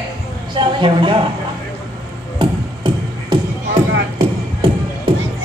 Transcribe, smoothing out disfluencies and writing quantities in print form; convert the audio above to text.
Here we go.